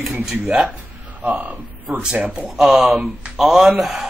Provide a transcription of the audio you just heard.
Can do that. For example, on